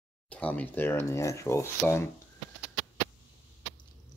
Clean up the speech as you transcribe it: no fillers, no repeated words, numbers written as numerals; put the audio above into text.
Tommy Thayer and the actual son.